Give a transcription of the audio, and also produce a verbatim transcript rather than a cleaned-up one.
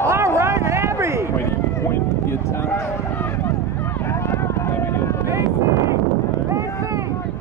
All right, Abby! Quinny Quinn the attempt. Abigail.